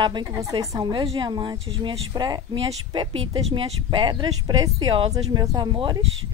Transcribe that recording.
Sabem que vocês são meus diamantes, minhas pepitas, minhas pedras preciosas, meus amores.